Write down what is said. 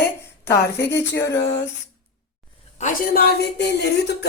Tarife geçiyoruz. Ayşe'nin Marifetli Elleri YouTube.